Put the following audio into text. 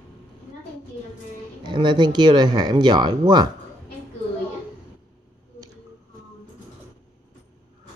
Em nói thank you rồi mà. Em nói thank you rồi hả? Em giỏi quá. Em cười á.